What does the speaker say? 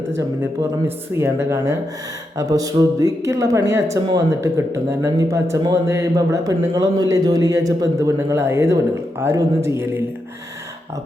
ചെമ്പനീർ പറഞ്ഞാൽ മിസ് ചെയ്യാണ്ട് കാണുക. അപ്പോൾ ശ്രുതിക്കുള്ള പണി അച്ചമ്മ വന്നിട്ട് കിട്ടും. കാരണം ഇനിയിപ്പോൾ അച്ചമ്മ വന്നു കഴിയുമ്പോൾ അവിടെ പെണ്ണുങ്ങളൊന്നുമില്ലേ ജോലി ചെയ്യാച്ചപ്പോൾ എന്ത് പെണ്ണുങ്ങളാണ്, ഏത് പെണ്ണുങ്ങൾ ആരും ഒന്നും ചെയ്യലില്ല.